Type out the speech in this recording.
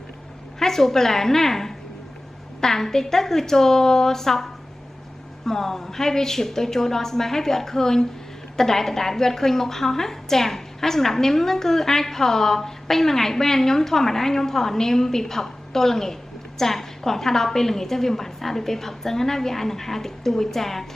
ហើយស្រួល blend ណាតាបន្តិចទៅគឺចូលសក់ហ្មងហើយវាជ្រាបទៅចូលដល់ស្បែកហើយវាអត់ឃើញដដែលដដែលវាអត់ឃើញមុខហោះណាចា។ហើយសម្រាប់នីមហ្នឹងគឺអាចប្រើពេញមួយថ្ងៃបានខ្ញុំធម្មតាខ្ញុំប្រើនីមពីព្រឹកទល់ល្ងាចចាគ្រាន់ថាដល់ពេលល្ងាចទៅវាមិនបានស្អាតដូចពេលព្រឹកចឹងណាវាអាចនឹងហើតិចតួចចា។